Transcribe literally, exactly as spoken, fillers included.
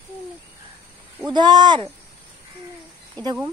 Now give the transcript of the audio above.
उधर इधर घूम।